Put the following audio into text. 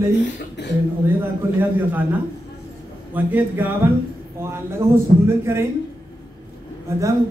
Odayada kolley aad u yaqaana, waa geed gaaban oo aan laga hoos huulan karayn maadaama.